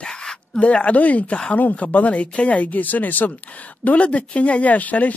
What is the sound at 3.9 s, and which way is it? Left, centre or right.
Speech, left.